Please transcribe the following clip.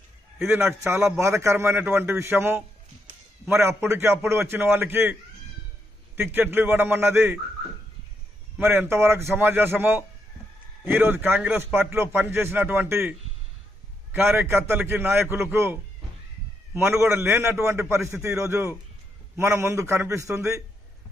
ఇది నాకు చాలా బాధాకరమైనటువంటి విషయము. మరి అప్పటికి అప్పుడు వచ్చిన వాళ్ళకి టిక్కెట్లు ఇవ్వడం అన్నది మరి ఎంతవరకు సమాజసమో. ఈరోజు కాంగ్రెస్ పార్టీలో పనిచేసినటువంటి కార్యకర్తలకి, నాయకులకు మనుగడ లేనటువంటి పరిస్థితి ఈరోజు మన ముందు కనిపిస్తుంది.